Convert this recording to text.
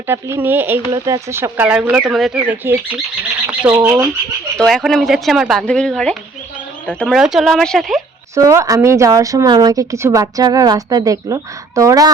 টাপলি নিয়ে এইগুলোতে আছে সব কালারগুলো তোমাদের তো দেখিয়েছি। তো তো এখন আমি যাচ্ছি আমার বান্ধবীর ঘরে, তো তোমরাও চলো আমার সাথে। সো আমি যাওয়ার সময় আমাকে কিছু বাচ্চারা রাস্তায় দেখলো, তো ওরা